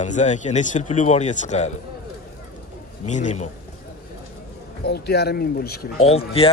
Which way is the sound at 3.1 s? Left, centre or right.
Left.